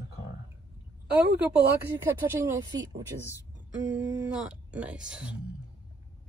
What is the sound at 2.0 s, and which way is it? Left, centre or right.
Speech, centre.